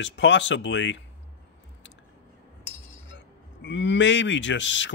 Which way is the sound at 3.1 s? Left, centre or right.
Left.